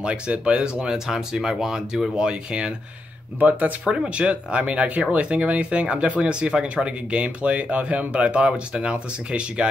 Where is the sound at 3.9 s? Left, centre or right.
Right.